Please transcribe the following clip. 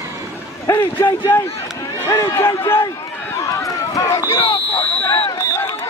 Hit it, JJ! Hit it, JJ! Get off!